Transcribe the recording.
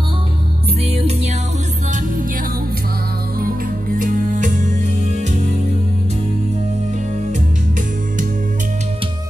Dìu nhau dắt nhau vào đời.